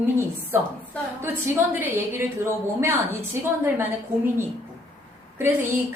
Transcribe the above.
고민이 있어. 있어요. 또 직원들의 얘기를 들어보면 이 직원들만의 고민이 있고. 그래서 이